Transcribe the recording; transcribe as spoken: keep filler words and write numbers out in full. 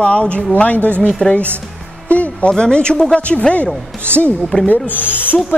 Audi lá em dois mil e três. E, obviamente, o Bugatti Veyron. Sim, o primeiro super